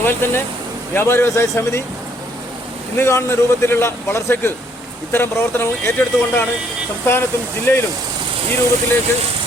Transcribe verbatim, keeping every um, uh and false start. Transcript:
അതുപോലെ തന്നെ വ്യാപാരി വ്യവസായി സമിതി ഇന്ന് കാണുന്ന രൂപത്തിലുള്ള വളർച്ചയ്ക്ക് ഇത്തരം പ്രവർത്തനങ്ങൾ ഏറ്റെടുത്തുകൊണ്ടാണ് സംസ്ഥാനത്തും ജില്ലയിലും ഈ രൂപത്തിലേക്ക്.